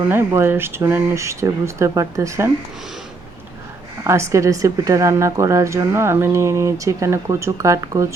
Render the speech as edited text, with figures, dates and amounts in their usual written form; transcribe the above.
নাই, বয়স শুনে নিশ্চয়ই বুঝতে পারতেছেন। আজকের রেসিপিটা রান্না করার জন্য আমি নিয়ে নিয়েছি এখানে কচু, কাঠকচু।